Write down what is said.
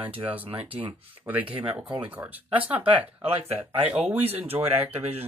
2019, where they came out with calling cards. That's not bad. I like that. I always enjoyed Activision.